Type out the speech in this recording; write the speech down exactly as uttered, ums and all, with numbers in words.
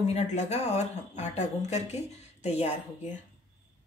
Minute लगा और आटा गूंद करके तैयार हो गया।